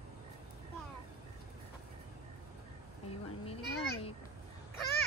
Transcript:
Are you wanting me to go?